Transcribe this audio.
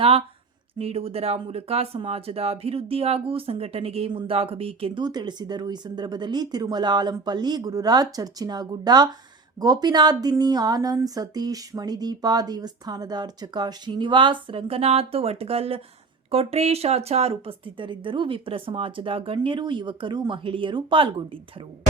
ನೀಡುವುದರ ಮೂಲಕ ಸಮಾಜದ ಅಭಿವೃದ್ಧಿ ಹಾಗೂ ಸಂಘಟನೆಗೆ ಮುಂದಾಗಬೇಕೆಂದು ತಿಳಿಸಿದರು. ಈ ಸಂದರ್ಭದಲ್ಲಿ ತಿರುಮಲ ಆಲಂಪಲ್ಲಿ, ಗುರುರಾಜ್ ಚರ್ಚಿನಗುಡ್ಡ, ಗೋಪಿನಾಥ್ ದಿನ್ನಿ, ಆನಂದ್, ಸತೀಶ್, ಮಣಿದೀಪ ದೇವಸ್ಥಾನದ ಅರ್ಚಕ ಶ್ರೀನಿವಾಸ್, ರಂಗನಾಥ್ ವಟ್ಗಲ್, ಕೊಟ್ರೇಶ್ ಆಚಾರ್ ಉಪಸ್ಥಿತರಿದ್ದರು. ವಿಪ್ರ ಸಮಾಜದ ಗಣ್ಯರು, ಯುವಕರು, ಮಹಿಳೆಯರು ಪಾಲ್ಗೊಂಡಿದ್ದರು.